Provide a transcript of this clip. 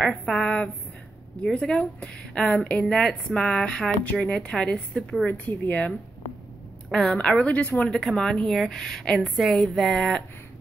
Or 5 years ago, and that's my Hidradenitis Suppurativa. I really just wanted to come on here and say that